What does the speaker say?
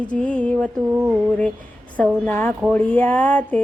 જીવતું રે. સૌના ખોડિયા તે.